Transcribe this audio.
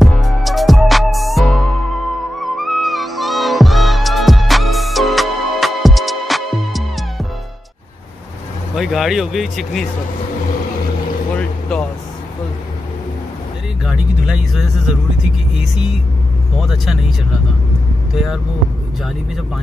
भाई गाड़ी हो गई चिकनी इस वक्त, full toss full. यार ये गाड़ी की धुलाई इस वजह से ज़रूरी थी कि एसी बहुत अच्छा नहीं चल रहा था, तो यार वो जाली पे जब पानी।